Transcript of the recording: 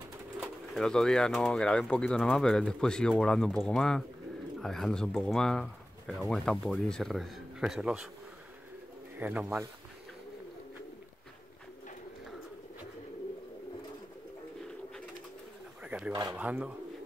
El otro día no grabé un poquito nada más, pero después siguió volando un poco más, alejándose un poco más, pero aún está un poquitín receloso. Es normal. Está por aquí arriba ahora bajando.